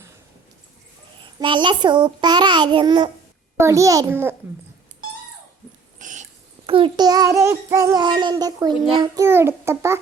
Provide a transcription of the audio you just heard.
നല്ല സൂപ്പറായിരുന്നു, പൊടിയായിരുന്നു. കൂട്ടുകാരെ, ഇപ്പം ഞാൻ എന്റെ കുഞ്ഞാക്ക് കൊടുത്തപ്പോൾ.